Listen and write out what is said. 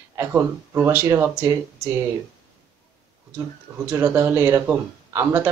এখন প্রবাসীরা ভাবছে যে হুজুররা তাহলে এরকম, আমরা।